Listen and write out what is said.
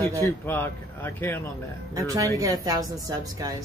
You, Tupac. I count on that. I'm trying to get 1,000 subs, guys.